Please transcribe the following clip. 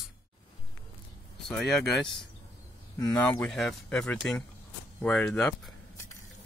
So yeah guys, now we have everything wired up.